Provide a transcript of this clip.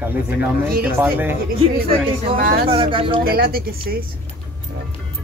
Καλή δύναμη και πάλι. Γυρίστε λίγο και σε εμάς. Και ελάτε κι εσείς.